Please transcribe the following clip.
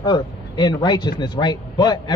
Earth in righteousness, right? But